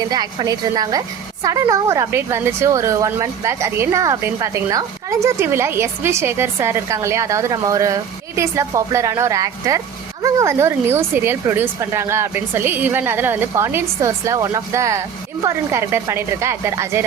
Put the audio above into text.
Act பண்ணிட்டு இருந்தாங்க. சடனாக ஒரு அப்டேட் வந்துச்சு ஒரு 1 மந்த் பேக். அது என்ன அப்படின்னு பார்த்தீங்கன்னா, கலைஞர் டிவியில் SV Sekar sir இருக்காங்க இல்லையா, அதாவது நம்ம ஒரு 80ஸ்ல பாப்புலரான ஒரு ஆக்டர், அவங்க வந்து ஒரு new serial produce பண்றாங்க அப்படின்னு சொல்லி, ஈவன் அதில் வந்து Pandian ஸ்டோர்ஸ்ல one of the important character பண்ணிட்டு இருக்க ஆக்டர் அஜய்.